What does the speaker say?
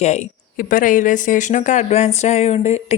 ആയി. ഇപ്പോൾ railway സ്റ്റേഷനൊക്കെ advanced ആയതുകൊണ്ട്.